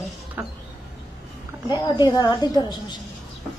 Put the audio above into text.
অর্ধেক ধরো, অর্ধেক ধরো, সমস্যা নেই।